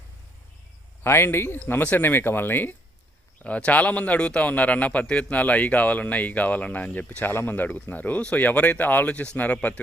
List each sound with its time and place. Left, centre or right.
1.0 s speech: left
1.6 s speech: left
3.4 s speech: left